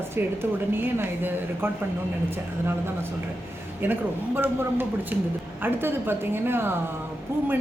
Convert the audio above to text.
First எடுத்த உடனேயே நான் இதை ரெக்கார்ட் பண்ணணும்னு நினச்சேன். அதனால தான் நான் சொல்கிறேன். எனக்கு ரொம்ப ரொம்ப ரொம்ப பிடிச்சிருந்தது. அடுத்தது பார்த்திங்கன்னா பூமணி.